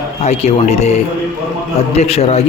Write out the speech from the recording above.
ಆಯ್ಕೆಗೊಂಡಿದೆ. ಅಧ್ಯಕ್ಷರಾಗಿ.